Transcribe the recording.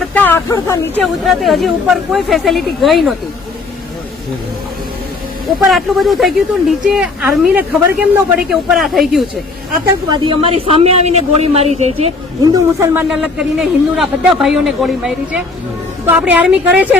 આખડતા નીચે ઉતરતે હજી ઉપર કોઈ ફેસિલિટી ગઈ નહોતી. ઉપર આટલું બધું થઈ ગયું હતું, નીચે આર્મીને ખબર કેમ ન પડે કે ઉપર આ થઈ ગયું છે? આતંકવાદી અમારી સામે આવીને ગોળી મારી જાય છે. હિન્દુ મુસલમાનને અલગ કરીને હિન્દુના બધા ભાઈઓને ગોળી મારી છે. તો આપણી આર્મી કરે છે.